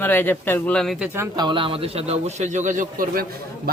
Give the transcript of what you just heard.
আপনারা অ্যাডাপ্টারগুলো নিতে চান তাহলে আমাদের সাথে অবশ্যই যোগাযোগ করবেন।